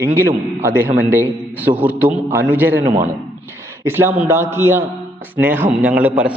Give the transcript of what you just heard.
എങ്കിലും അദ്ദേഹം എന്റെ സുഹൃത്തും അനുചരനുമാണ്. ഇസ്ലാം ഉണ്ടാക്കിയ സ്നേഹം ഞങ്ങൾ.